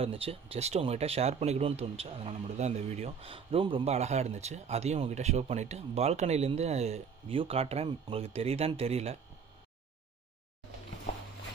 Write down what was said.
இருந்துச்சு. ஜஸ்ட் உங்கள்கிட்ட ஷேர் பண்ணிக்கணும்னு தோணுச்சு, அதனால் மட்டும் தான் இந்த வீடியோ. ரூம் ரொம்ப அழகாக இருந்துச்சு, அதையும் உங்ககிட்ட ஷோ பண்ணிவிட்டு பால்கனிலேருந்து வியூ காட்டுறேன். உங்களுக்கு தெரியுதான்னு தெரியல.